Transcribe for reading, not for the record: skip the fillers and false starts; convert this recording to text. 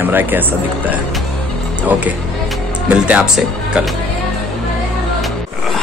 Camera कैसा दिखता है। ओके, मिलते हैं आपसे कल।